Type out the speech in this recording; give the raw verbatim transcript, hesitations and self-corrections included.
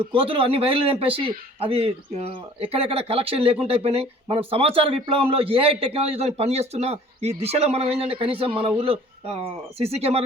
కోతులు అన్ని వైర్లు తెంపేసి అవి ఆ, ఎక్కడెక్కడ కలెక్షన్ లేకుండా అయిపోయినాయి. మనం సమాచార విప్లవంలో ఏఐ టెక్నాలజీతో పనిచేస్తున్న ఈ దిశలో మనం ఏంటంటే కనీసం మన ఊర్లో సీసీ కెమెరా.